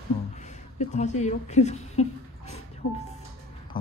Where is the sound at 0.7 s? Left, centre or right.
Centre.